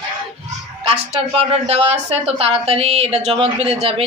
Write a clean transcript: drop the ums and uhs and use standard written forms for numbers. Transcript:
Custard powder দেওয়া আছে, তো তাড়াতাড়ি এটা জমাট বেঁধে যাবে।